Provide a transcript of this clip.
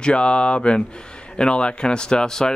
job and all that kind of stuff. So I